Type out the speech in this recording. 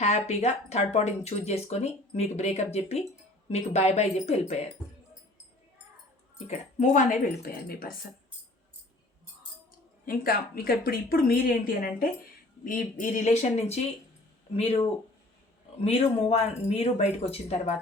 హ్యాపీగా థర్డ్ పార్టీని చూజ్ చేసుకొని మీకు బ్రేకప్ చెప్పి, మీకు బాయ్ బాయ్ చెప్పి వెళ్ళిపోయారు. ఇక్కడ మూవ్ ఆన్ అయి వెళ్ళిపోయారు మీ పర్సన్. ఇంకా ఇక ఇప్పుడు మీరేంటి అని అంటే, ఈ రిలేషన్ నుంచి మీరు మూవ్ ఆన్, మీరు బయటకు వచ్చిన తర్వాత.